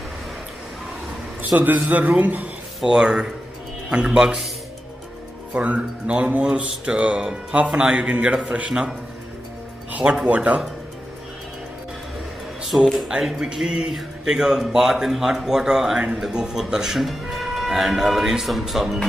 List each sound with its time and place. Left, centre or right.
1.4 s a man's voice: right
2.8 s speech: centre
5.5 s speech: right
10.2 s speech: right
12.6 s speech: centre